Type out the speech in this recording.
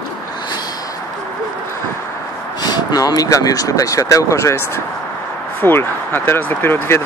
No, miga mi już tutaj światełko, że jest full, a teraz dopiero 2.